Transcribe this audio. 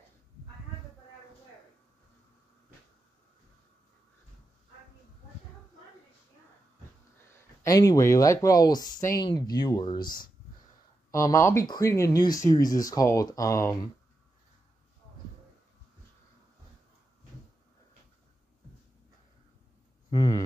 I have it, but I don't wear it. I mean, what the hell planet is she on? Anyway, like what I was saying, viewers, I'll be creating a new series. It's called,